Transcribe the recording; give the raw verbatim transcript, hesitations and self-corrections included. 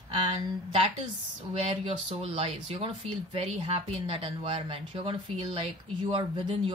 And that is where your soul lies. You're gonna feel very happy in that environment. You're gonna feel like you are within your